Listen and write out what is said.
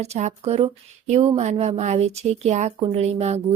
જાપ કરો. એવું માનવામાં આવે છે કે આ કુંડળીમાં.